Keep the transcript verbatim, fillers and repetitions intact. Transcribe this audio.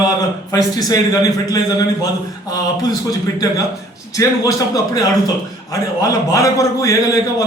Pesticide కానీ fertiliser కానీ బాధ ఆ అప్పు తీసుకొచ్చి పెట్టాక చేను కోసినప్పుడు అప్పుడే అడుగుతారు. అడి వాళ్ళ బాధ కొరకు ఏగలేక.